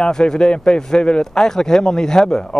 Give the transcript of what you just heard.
VVD en PVV willen het eigenlijk helemaal niet hebben.